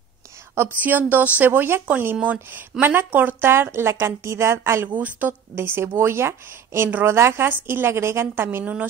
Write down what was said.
Opción 2, cebolla con limón. Van a cortar la cantidad al gusto de cebolla en rodajas y le agregan también unos